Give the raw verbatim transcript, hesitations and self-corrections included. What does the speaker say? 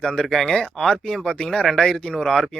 தந்திருக்காங்க. ஆர்பிஎம் பார்த்தீங்கன்னா ரெண்டாயிரத்தி நூறு ஆர்பிஎம்.